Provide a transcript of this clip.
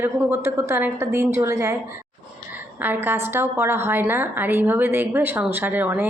এরকম করতে করতে অনেকটা দিন চলে যায়, আর কাজটাও করা হয় না। আর এইভাবে দেখবে সংসারের অনেক।